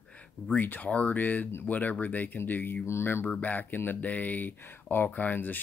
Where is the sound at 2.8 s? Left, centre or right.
Left.